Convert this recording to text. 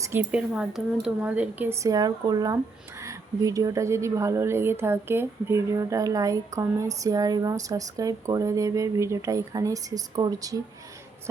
স্কিপের মাধ্যমে তোমাদেরকে শেয়ার করলাম। ভিডিওটা যদি ভালো লেগে থাকে, ভিডিওটা like, comment, share এবং সাবস্ক্রাইব করে দেবে। ভিডিওটা এখানেই শেষ করছি।